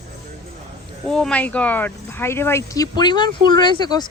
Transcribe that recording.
ও মাই god, ভাই রে ভাই, কি পরিমাণ ফুল রয়েছে।